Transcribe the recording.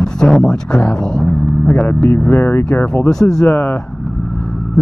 So much gravel. I gotta be very careful. This is